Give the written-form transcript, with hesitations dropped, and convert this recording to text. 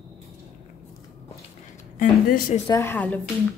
And this is a Halloween.